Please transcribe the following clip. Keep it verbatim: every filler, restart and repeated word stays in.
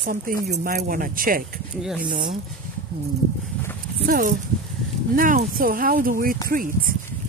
Something you might want to check. Yes. You know. Mm. So now, so how do we treat?